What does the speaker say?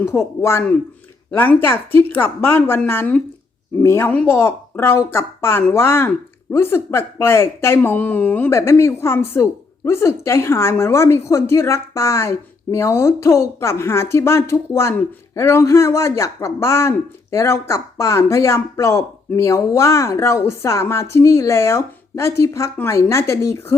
6 วัน หลังจากที่กลับบ้านวันนั้น เหมียวบอกเรากับป่านว่า รู้สึกแปลกๆ ใจหมองๆ แบบไม่มีความสุข รู้สึกใจหายเหมือนว่ามีคนที่รักตาย เหมียวโทรกลับหาที่บ้านทุกวัน และร้องไห้ว่าอยากกลับบ้าน แต่เรากับป่านพยายามปลอบเหมียวว่าเราอุตส่าห์มาที่นี่แล้ว ได้ที่พักใหม่น่าจะดีขึ้น